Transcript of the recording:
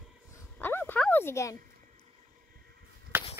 What are powers again?